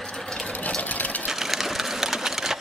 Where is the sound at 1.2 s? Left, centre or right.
Centre.